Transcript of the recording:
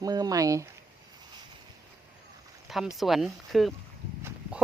มือใหม่ ทำสวนคือ